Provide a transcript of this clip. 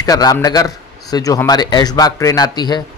रामनगर से जो हमारे ऐशबाग ट्रेन आती है,